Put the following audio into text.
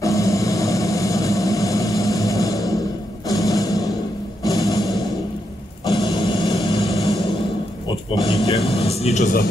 Pod pomnikiem znicze za.